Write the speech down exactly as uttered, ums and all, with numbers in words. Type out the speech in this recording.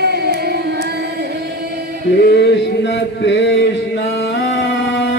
Krishna Krishna.